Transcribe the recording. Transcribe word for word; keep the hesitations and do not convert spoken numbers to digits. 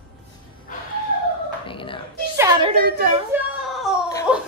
Hanging out. She shattered her toe.